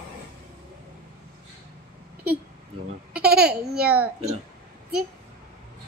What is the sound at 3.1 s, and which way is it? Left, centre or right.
Baby laughter, right.